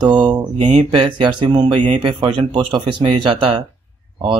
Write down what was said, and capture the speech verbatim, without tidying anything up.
तो यहीं पे C R C Mumbai, यहीं पे फॉर्जन पोस्ट ऑफिस में ये जाता है। और।